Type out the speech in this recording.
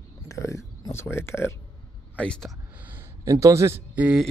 No se vaya a caer. Ahí está. Entonces,